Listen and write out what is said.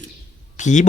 ผี